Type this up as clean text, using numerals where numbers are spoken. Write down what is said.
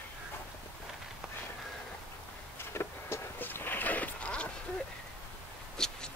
Ah, shit.